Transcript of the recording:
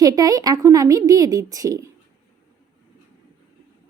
সেটাই এখন আমি দিয়ে দিচ্ছি।